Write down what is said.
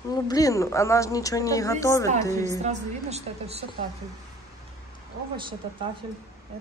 Ну, блин, она же ничего не готовит. Тафель. Сразу видно, что это все тафель. Овощ — это тафель.